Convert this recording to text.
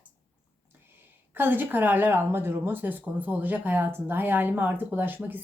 Kalıcı kararlar alma durumu söz konusu olacak hayatında. Hayalime artık ulaşmak